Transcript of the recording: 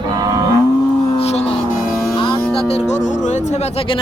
সমান 8 দাঁতের গরু রয়েছে বেচা কেনা।